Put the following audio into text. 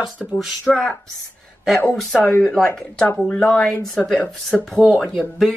Adjustable straps. They're also like double lined, so a bit of support on your